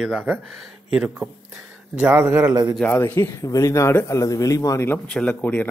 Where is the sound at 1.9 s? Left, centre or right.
Right.